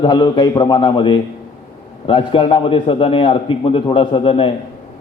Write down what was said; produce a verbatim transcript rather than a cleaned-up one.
झालो काही प्रमाणामध्ये. राजकारणामध्ये सदन आहे, आर्थिकमध्ये थोडा सदन आहे.